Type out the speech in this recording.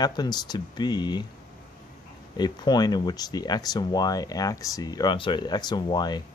Happens to be a point in which the x and y axis, or I'm sorry, the x and y